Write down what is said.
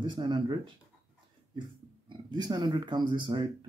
This 900, if this 900 comes this side,